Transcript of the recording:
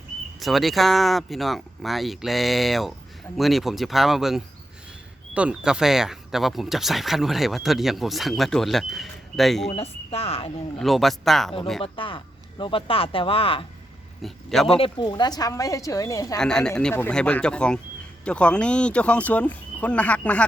สวัสดีครับพี่น้องมาอีกแล้วมื้อนี้ผมจะพามาเบิงต้นกาแฟ แต่ว่าผมจับสายพันธุ์ว่าได้ว่าต้นนี้ยังผมสั่งมาโดนแล้ว ได้ โบนัสต้าอันนี้ โรบัสต้าบ่แม่ โรบัสต้าโรบัสต้าแต่ว่า นี่เดี๋ยว ยังไม่ได้ปลูกนะช้ำไว้เฉยๆนี่ อันนี้ผมให้เบิ่งเจ้าของ เจ้าของนี่เจ้าของสวนคนนะฮักนะฮัก